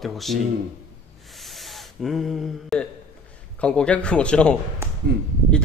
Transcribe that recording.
てほしい。観光客もちろんい。